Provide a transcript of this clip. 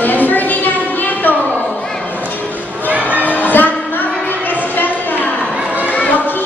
And Ferdinand Nieto. Zach Maverick Estrella. Joaquin.